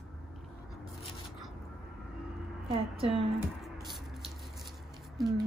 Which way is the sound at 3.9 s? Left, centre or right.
Centre.